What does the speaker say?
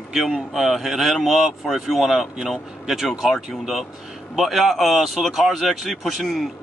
Give him, hit him up for if you want to, you know, get your car tuned up. But yeah, so the car is actually pushing.